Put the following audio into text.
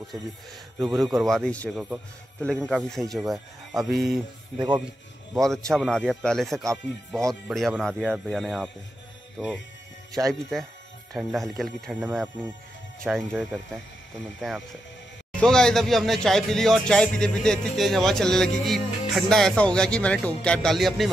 उसे भी रूबरू करवा दी इस जगह को। तो लेकिन काफ़ी सही जगह है। अभी देखो अभी बहुत अच्छा बना दिया, पहले से काफ़ी बहुत बढ़िया बना दिया है भैया ने यहाँ पे। तो चाय पीते हैं, ठंडा हल्की हल्की ठंड में अपनी चाय एंजॉय करते हैं। तो मिलते हैं आपसे। तो गाइस अभी हमने चाय पी ली और चाय पीते पीते इतनी तेज़ हवा चलने लगी कि ठंडा ऐसा हो गया कि मैंने टोप कैप डाल ली अपनी।